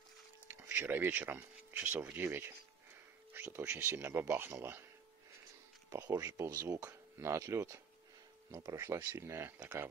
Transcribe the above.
Вчера вечером, часов в 9, что-то очень сильно бабахнуло. Похож был звук на отлет, но прошла сильная такая.